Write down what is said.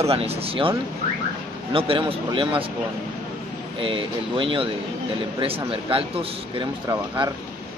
Organización, no queremos problemas con el dueño de la empresa Mercaltos, queremos trabajar.